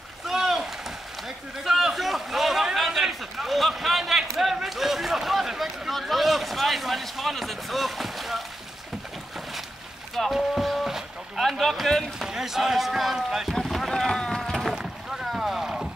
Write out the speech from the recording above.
So! Wechsel, wechsel. So, noch kein Wechsel. Noch kein Wechsel. Ich weiß, weil ich vorne sitze. So. Andocken. Ja, ich weiß.